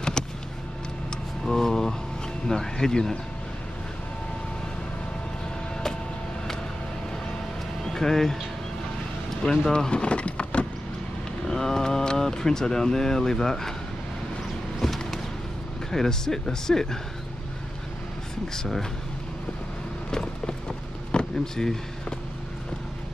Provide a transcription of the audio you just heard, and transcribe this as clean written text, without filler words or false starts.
Oh, no, head unit. Okay, blender, printer down there, leave that. Okay, that's it, that's it. I think so. Empty.